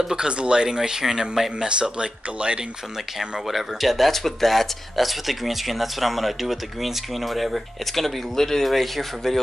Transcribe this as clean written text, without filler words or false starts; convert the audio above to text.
Because the lighting right here, and it might mess up like the lighting from the camera or whatever. Yeah, that's with that. That's with the green screen. That's what I'm gonna do with the green screen or whatever. It's gonna be literally right here for videos.